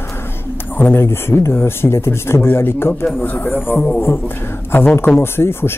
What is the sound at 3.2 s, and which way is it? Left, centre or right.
Speech, left.